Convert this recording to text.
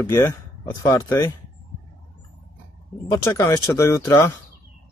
Otwartej. Bo czekam jeszcze do jutra.